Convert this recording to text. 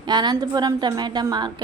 Anantapuram tomato market.